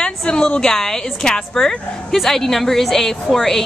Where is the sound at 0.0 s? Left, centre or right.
Left.